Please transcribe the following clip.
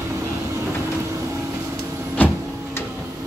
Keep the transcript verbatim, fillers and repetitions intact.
(no speech)